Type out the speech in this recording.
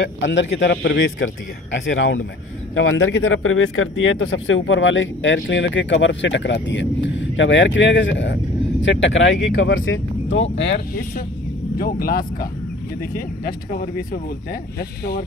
अंदर की तरफ प्रवेश करती है ऐसे राउंड में। जब अंदर की तरफ प्रवेश करती है तो सबसे ऊपर वाले एयर क्लीनर के कवर से टकराती है। जब एयर क्लीनर से टकराएगी कवर से तो एयर इस जो ग्लास का, ये देखिए डस्ट कवर भी इसे बोलते हैं, डस्ट कवर।